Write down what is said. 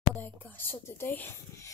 Guys, so today.